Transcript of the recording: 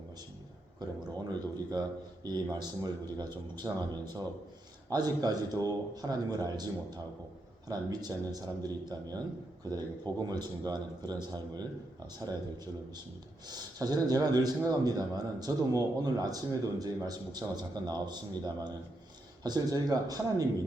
것입니다. 그러므로 오늘도 우리가 이 말씀을 우리가 좀 묵상하면서 아직까지도 하나님을 알지 못하고 하나님 믿지 않는 사람들이 있다면 그들에게 복음을 증거하는 그런 삶을 살아야 될 줄로 믿습니다. 사실은 제가 늘 생각합니다만은 저도 뭐 오늘 아침에도 이제 이 말씀 묵상을 잠깐 나왔습니다만은 사실 저희가 하나님